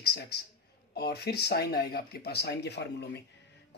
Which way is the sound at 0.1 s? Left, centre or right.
Left.